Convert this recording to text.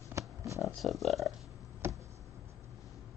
That's it there.